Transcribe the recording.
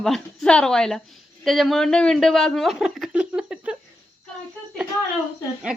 सारवायला, त्याच्यामुळे नवीन डबा अजून वापरायला नाही. काय करते, काळा होतात.